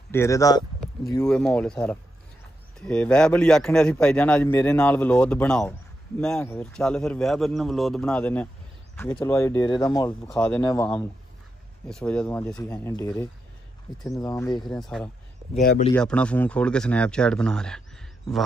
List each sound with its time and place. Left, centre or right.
0.1 s speech: centre
1.1 s a man's voice: centre
10.4 s a man's voice: centre
14.1 s speech: centre
14.8 s a man's voice: centre
15.5 s speech: left
15.9 s a man's voice: centre